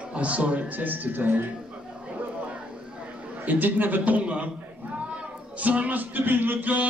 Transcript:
I saw it yesterday. It didn't have a donger, so it must have been the girl.